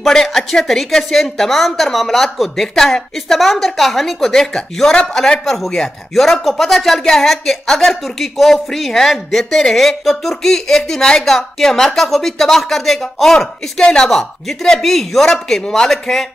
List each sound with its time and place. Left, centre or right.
0.0 s a woman's voice: centre